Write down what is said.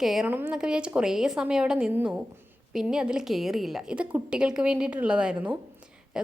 കയറണം എന്നൊക്കെ വിചാരിച്ച് കുറേ സമയം അവിടെ നിന്നു. പിന്നെ അതിൽ കയറിയില്ല. ഇത് കുട്ടികൾക്ക് വേണ്ടിയിട്ടുള്ളതായിരുന്നു.